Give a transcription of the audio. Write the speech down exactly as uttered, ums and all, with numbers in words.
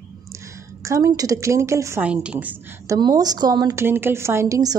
Coming to the clinical findings, the most common clinical findings